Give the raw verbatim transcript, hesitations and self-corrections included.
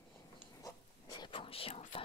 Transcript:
C'est bon, je suis enfin.